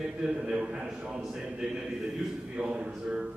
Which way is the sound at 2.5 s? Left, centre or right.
Centre.